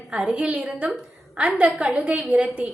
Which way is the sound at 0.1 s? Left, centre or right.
Centre.